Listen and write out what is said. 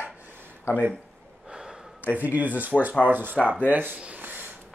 I mean, if he could use his force powers to stop this,